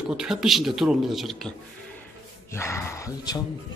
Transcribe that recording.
곧 햇빛이 이제 들어옵니다. 저렇게. 이야, 참.